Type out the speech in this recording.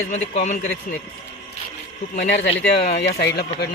मध्ये common crate snake खूप मण्यार झाले त्या या साईडला पकडणं.